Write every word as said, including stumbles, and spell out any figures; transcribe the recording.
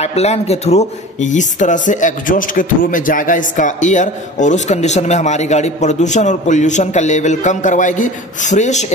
Pipeline के through इस तरह से एग्जॉस्ट के थ्रू में जाएगा इसका एयर, और उस कंडीशन में हमारी गाड़ी प्रदूषण और पोल्यूशन का लेवल कम करवाएगी, फ्रेश।